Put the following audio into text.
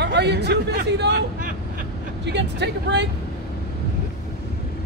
Are you too busy though? Do you get to take a break?